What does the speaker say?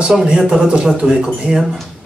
Sangen heter rett og slett 'Da jeg kom hjem'.